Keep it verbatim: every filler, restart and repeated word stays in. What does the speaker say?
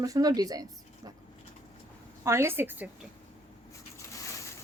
সুন্দর ডিজাইনস দেখো, only six fifty.